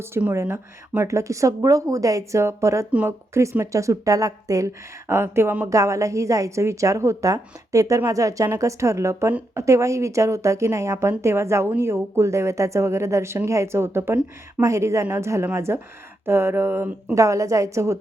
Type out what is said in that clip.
गोष्टीमुळे ना म्हटलं की सगळं होऊ द्यायचं, परत मग ख्रिसमसच्या सुट्ट्या लागतील, तेव्हा मग गावालाही जायचं विचार होता. ते तर माझं अचानकच ठरलं, पण तेव्हाही विचार होता की नाही आपण तेव्हा जाऊन येऊ, कुलदैवताचं वगैरे दर्शन घ्यायचं होतं, पण माहेरी जाणं झालं माझं, तर गावाला जायचं होतं.